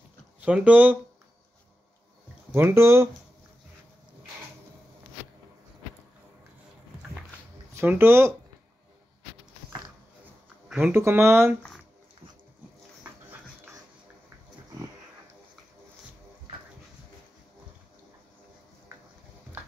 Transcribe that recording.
Sontu, Ghantu, Sontu, Ghantu, come on.